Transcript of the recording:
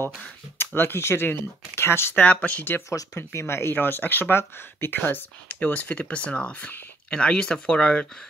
Lucky she didn't catch that, but she did force print me my $8 extra buck because it was 50% off. And I used the $4.